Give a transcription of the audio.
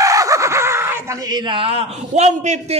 Tangina! 150.